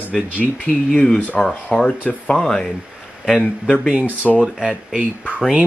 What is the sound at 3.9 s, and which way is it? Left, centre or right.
Speech, right.